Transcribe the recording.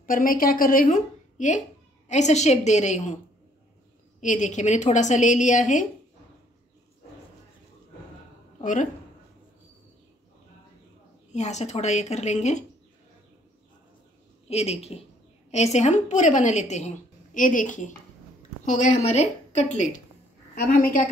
पर मैं क्या कर रही हूँ, ये ऐसा शेप दे रही हूँ। ये देखिए मैंने थोड़ा सा ले लिया है और यहाँ से थोड़ा ये कर लेंगे। ये देखिए ऐसे हम पूरे बना लेते हैं। ये देखिए हो गए हमारे कटलेट। अब हमें क्या